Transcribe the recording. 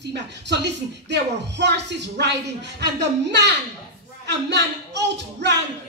Man. So listen, there were horses riding, and a man outran.